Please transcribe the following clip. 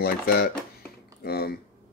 Like that.